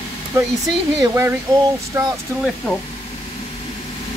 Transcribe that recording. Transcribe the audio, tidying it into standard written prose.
But you see here where it all starts to lift up.